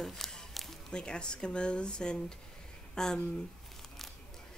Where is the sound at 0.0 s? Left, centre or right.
Centre.